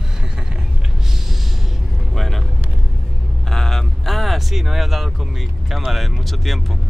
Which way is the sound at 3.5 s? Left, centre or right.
Centre.